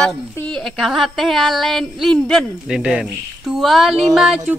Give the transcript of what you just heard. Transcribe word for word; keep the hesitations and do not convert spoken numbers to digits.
Ti Ekalatea Linden. Linden. dua lima.